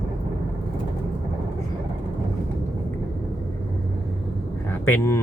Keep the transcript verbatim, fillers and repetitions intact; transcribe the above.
เป็น